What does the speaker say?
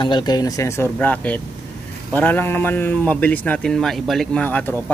Tanggal kayo ng sensor bracket para lang naman mabilis natin maibalik mga katropa.